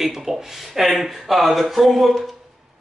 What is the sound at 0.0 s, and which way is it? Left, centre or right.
Speech, centre.